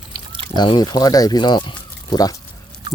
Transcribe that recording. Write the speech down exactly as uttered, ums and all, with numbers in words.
หลังนี้พอได้พี่น้องพูดอะ